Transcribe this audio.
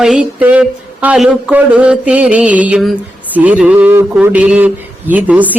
மொய்த்து அலுக்கொடு திரியும் சிறு குடில் இது.